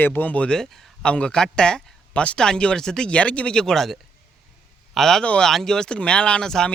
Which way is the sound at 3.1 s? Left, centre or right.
Left.